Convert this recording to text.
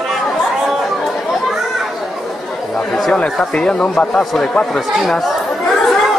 La afición le está pidiendo un batazo de cuatro esquinas.